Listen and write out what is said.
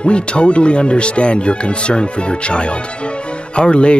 We totally understand your concern for your child. Our